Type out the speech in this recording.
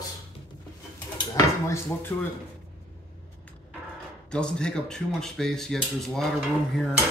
It has a nice look to it. Doesn't take up too much space yet. There's a lot of room here.